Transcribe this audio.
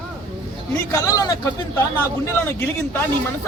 నీ కళ్ళలోన కవ్వింత, నా గుండెలోన గిలిగింత, నీ మనసు.